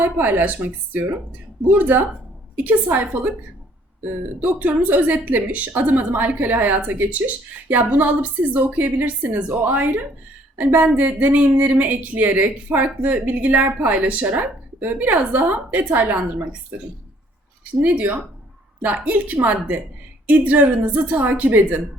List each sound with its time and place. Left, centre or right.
0.0 s speech: right
17.7 s speech: right